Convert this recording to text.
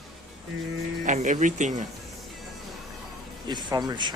And everything is from.